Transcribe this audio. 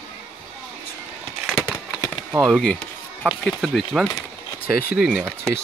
여기 팝키트도 있지만 제시도 있네요. 제시.